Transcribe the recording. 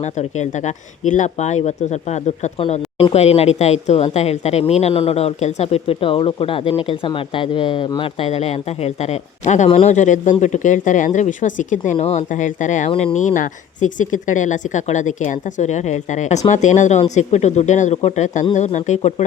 ಅವ್ರು ಕೇಳಿದಾಗ, ಇಲ್ಲಪ್ಪ, ಇವತ್ತು ಸ್ವಲ್ಪ ದುಡ್ಡು ಕತ್ಕೊಂಡು ಎನ್ಕ್ವೈರಿ ನಡೀತಾ ಇತ್ತು ಅಂತ ಹೇಳ್ತಾರೆ. ಮೀನನ್ನು ನೋಡು, ಅವಳು ಕೆಲಸ ಬಿಟ್ಬಿಟ್ಟು ಅವಳು ಕೂಡ ಅದನ್ನೇ ಕೆಲಸ ಮಾಡ್ತಾ ಇದ್ದಾಳೆ ಅಂತ ಹೇಳ್ತಾರೆ. ಆಗ ಮನೋಜ್ ಅವ್ರು ಎದ್ದು ಬಂದ್ಬಿಟ್ಟು ಕೇಳ್ತಾರೆ, ಅಂದರೆ ವಿಶ್ವ ಸಿಕ್ಕಿದ್ನೇನೋ ಅಂತ ಹೇಳ್ತಾರೆ. ಅವನೇ ನೀನಾ ಸಿಕ್ಕಿದ ಕಡೆ ಎಲ್ಲ ಸಿಕ್ಕಾಕೊಳ್ಳೋದಕ್ಕೆ ಅಂತ ಸೂರ್ಯ ಅವ್ರು ಹೇಳ್ತಾರೆ. ಅಕಸ್ಮಾತ್ ಏನಾದರೂ ಅವ್ನು ಸಿಕ್ಬಿಟ್ಟು ದುಡ್ಡೇನಾದರೂ ಕೊಟ್ಟರೆ ತಂದು ನನ್ನ ಕೈ ಕೊಟ್ಬಿಡು.